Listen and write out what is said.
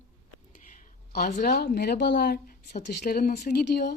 Azra merhabalar. Satışların nasıl gidiyor?